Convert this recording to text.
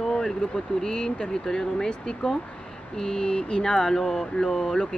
El Grupo Turín, Territorio Doméstico y nada, lo que